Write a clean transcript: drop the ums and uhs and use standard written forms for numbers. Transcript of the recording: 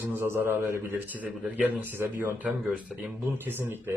Zarar verebilir, çizebilir. Gelin size bir yöntem göstereyim. Bunu kesinlikle.